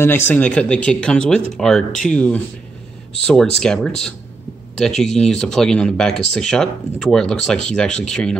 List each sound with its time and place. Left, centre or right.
0.3 s speech: centre